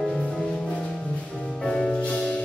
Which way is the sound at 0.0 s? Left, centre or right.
Centre.